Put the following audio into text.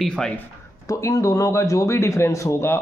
तो इन दोनों का जो भी डिफरेंस होगा।